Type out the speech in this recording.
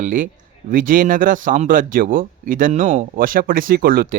ವಿಜಯನಗರ ಸಾಮ್ರಾಜ್ಯವು ಇದನ್ನು ವಶಪಡಿಸಿಕೊಳ್ಳುತ್ತೆ.